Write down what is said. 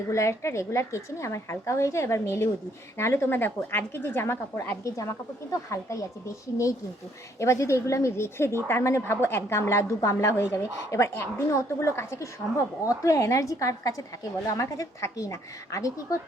রেগুলারটা regular কেচে নিই, আমার হালকা হয়ে যায়, এবার মেলেও দিই। নাহলে তোমরা দেখো আজকে যে জামা কাপড়, আজকের জামা কাপড় কিন্তু হালকাই আছে, বেশি নেই কিন্তু। এবার যদি এগুলো আমি রেখে দিই, তার মানে ভাবো এক গামলা দু গামলা হয়ে যাবে। এবার একদিনে অতগুলো কাচা কি সম্ভব? অত এনার্জি কার কাছে থাকে বলো? আমার কাছে থাকেই না। আগে কী করতাম?